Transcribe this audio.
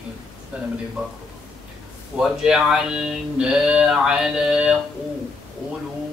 Da ne bude ba. وجعلنا على.